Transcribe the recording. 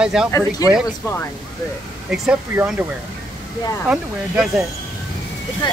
Out pretty quick. It was fine, but except for your underwear. Yeah. Underwear doesn't. It's not.